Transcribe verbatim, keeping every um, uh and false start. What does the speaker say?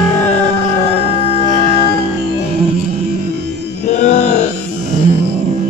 Dos.